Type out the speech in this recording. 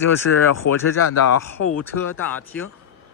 就是火车站的候车大厅。